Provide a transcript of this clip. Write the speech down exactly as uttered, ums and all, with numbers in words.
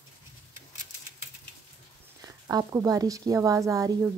आपको बारिश की आवाज़ आ रही होगी।